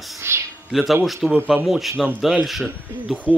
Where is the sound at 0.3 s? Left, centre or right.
Right.